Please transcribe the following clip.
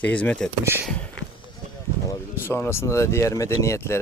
Hizmet etmiş. Sonrasında da diğer medeniyetlere.